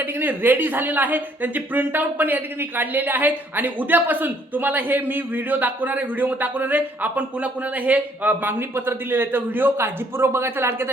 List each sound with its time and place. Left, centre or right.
0.0 s speech: right